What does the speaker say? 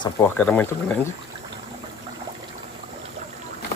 Essa porca era muito grande.